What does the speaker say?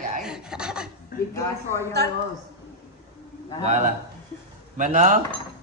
Be careful your nose. Voilà. Maintenant.